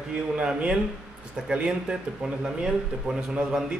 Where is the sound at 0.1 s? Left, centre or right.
Centre.